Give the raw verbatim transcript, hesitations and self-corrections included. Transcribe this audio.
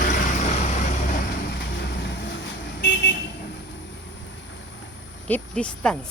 Keep distance.